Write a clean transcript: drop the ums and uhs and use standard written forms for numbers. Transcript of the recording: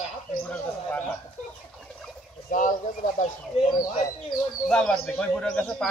ওই বুড়োর কাছে পান। জাল গেছে বাতাস। জাল বাদ ওই বুড়োর কাছে।